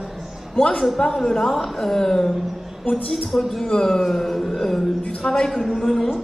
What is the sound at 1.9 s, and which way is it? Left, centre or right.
Speech, centre.